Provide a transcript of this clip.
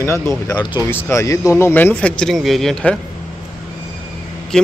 महीना 2024 का। ये दोनों मैन्युफैक्चरिंग वेरिएंट है।